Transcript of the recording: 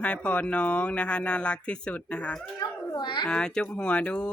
ให้พรน้องนะคะ น่ารักที่สุดนะคะ จุ๊บหัว จุ๊บหัวด้